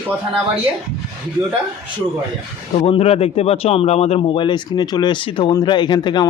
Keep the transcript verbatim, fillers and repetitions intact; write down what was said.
কথা না বাড়িয়ে ভিডিওটা শুরু করা যাক। তো বন্ধুরা, দেখতে পাচ্ছ, আমরা আমাদের মোবাইলের স্ক্রিনে চলে এসেছি। তো বন্ধুরা, এখান থেকে।